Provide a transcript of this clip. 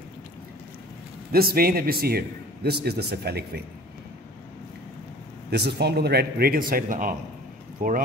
This vein that we see here, this is the cephalic vein. This is formed on the radial side of the arm. Forearm.